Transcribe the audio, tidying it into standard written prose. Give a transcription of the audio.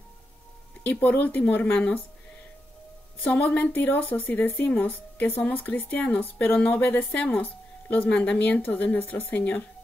Y por último, hermanos, somos mentirosos si decimos que somos cristianos, pero no obedecemos los mandamientos de nuestro Señor.